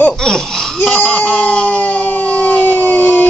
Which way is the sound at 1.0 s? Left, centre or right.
Centre.